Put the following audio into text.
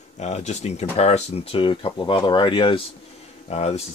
Just in comparison to a couple of other radios, this is